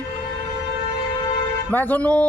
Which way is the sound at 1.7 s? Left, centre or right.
Left.